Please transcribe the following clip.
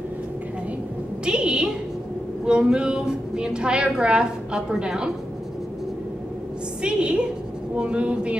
Okay. D will move the entire graph up or down. C will move the